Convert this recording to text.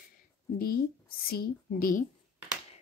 BCD.